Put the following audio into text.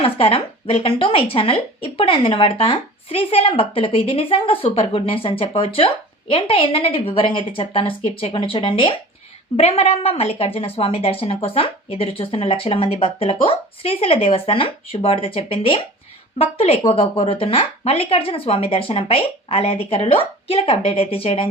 నమస్కారం, welcome to my channel. ఇప్పుడు అందిన వార్త, శ్రీశైలం భక్తులకు ఇది నిజంగా super good news అని చెప్పవచ్చు. ఏంటో ఏందనేది వివరంగా అయితే చెప్తాను, స్కిప్ చేయకుండా చూడండి. భ్రమరాంబ మల్లికార్జున స్వామి దర్శనం కోసం ఎదురు చూస్తున్న లక్షల మంది భక్తులకు శ్రీశైల దేవస్థానం శుభవార్త చెప్పింది. భక్తులు ఎక్కువగా కోరుతున్న మల్లికార్జున స్వామి దర్శనంపై ఆలయాధికారులు కీలక అప్డేట్ అయితే చేయడం.